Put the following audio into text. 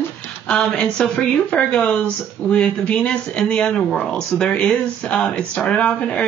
And so for you Virgos, with Venus in the underworld, so there is, it started off in